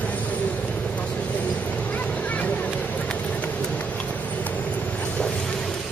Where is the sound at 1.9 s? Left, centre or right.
Left.